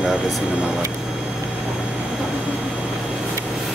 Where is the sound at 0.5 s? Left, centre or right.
Centre.